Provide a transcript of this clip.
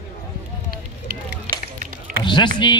Řezník.